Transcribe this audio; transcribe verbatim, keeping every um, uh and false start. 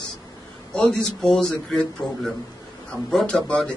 All this posed a great problem and brought about the